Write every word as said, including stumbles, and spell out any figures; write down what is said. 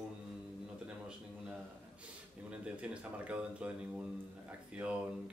No tenemos ninguna, ninguna intención, está marcado dentro de ninguna acción.